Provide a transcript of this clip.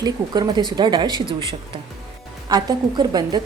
कुकरमध्ये सुद्धा डाळ शिजवू शकता. आता कुकर बंद.